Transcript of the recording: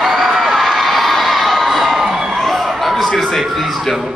I'm just going to say, please don't.